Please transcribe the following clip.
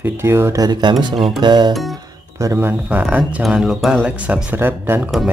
Video dari kami, semoga bermanfaat. Jangan lupa like, subscribe, dan komen.